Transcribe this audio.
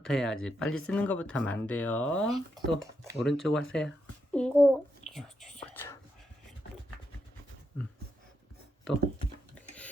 해야지. 빨리 쓰는 거부터 하면 안 돼요. 또 오른쪽 하세요. 이거. 그쵸. 또.